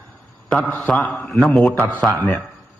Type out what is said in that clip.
ตัสสะ นะโมตัสสะเนี่ย